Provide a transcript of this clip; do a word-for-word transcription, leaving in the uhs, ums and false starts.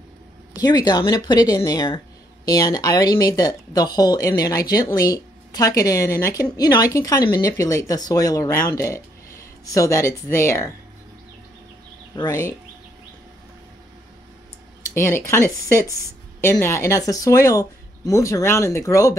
Here we go. I'm gonna put it in there, and I already made the, the hole in there, and I gently tuck it in, and I can, you know, I can kind of manipulate the soil around it so that it's there, right? And it kind of sits in that, and as the soil moves around in the grow